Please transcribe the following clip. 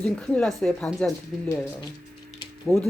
요즘 큰일 났어요. 반지한테 밀려요. 모든.